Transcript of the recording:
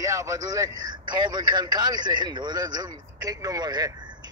Ja, aber du sagst, Torben kann tanzen oder so Techno machen.